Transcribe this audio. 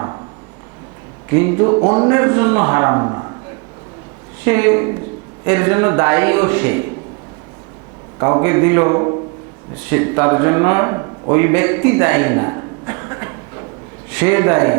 কিন্তু অন্যের জন্য হারাম না, সে এর জন্য দায়ীও সে। কাউকে দিল, সে তার জন্য ওই ব্যক্তি দায়ী না, সে দায়ী।